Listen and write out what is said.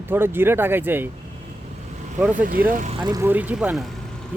थोडं जिरं टाकायचं आहे, थोडंसं जिरं आणि बोरीची पानं.